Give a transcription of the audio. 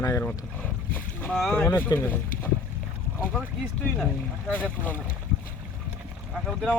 আগের মতো। না। অনেক কমে গেছে। অঙ্ক কিছুই না আগের তুলনায়। আশা।